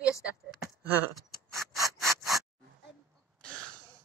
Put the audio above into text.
The aesthetic.